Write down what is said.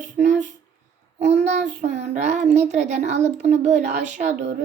Ondan sonra metreden alıp bunu böyle aşağı doğru.